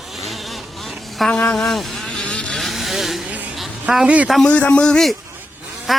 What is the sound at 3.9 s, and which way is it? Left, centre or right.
Speech, centre.